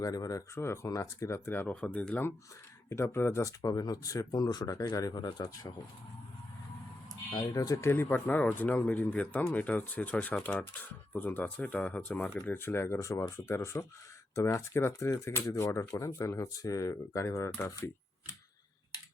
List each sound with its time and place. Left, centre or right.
0.0 s speech: left
0.6 s speech: left
1.5 s speech: left
1.7 s speech: centre
2.9 s speech: left
3.6 s speech: left
7.3 s speech: left
7.9 s speech: left
12.3 s speech: left